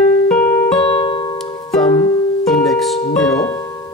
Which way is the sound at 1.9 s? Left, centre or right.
Centre.